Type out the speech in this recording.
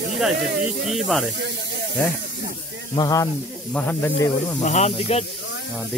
की बारे है? महान महान दंडे बोलो, महान दिग्गज। हाँ।